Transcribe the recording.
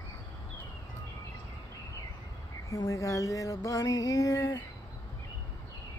And we got a little bunny here.